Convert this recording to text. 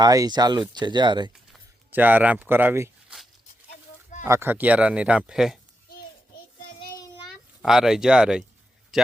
હા, એ ચાલુ જ છે. જા રહી, ચા રાંપ કરાવી, આખા ક્યારાની રાંપ હે. આ રહી, જા રહી.